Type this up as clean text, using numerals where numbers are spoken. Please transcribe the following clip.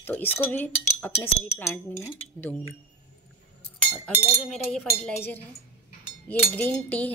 तो इसको भी अपने सभी प्लांट में मैं दूंगी। और अगला जो मेरा ये फर्टिलाइज़र है ये ग्रीन टी।